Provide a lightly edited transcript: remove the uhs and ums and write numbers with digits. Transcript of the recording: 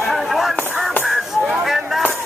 For one purpose, and that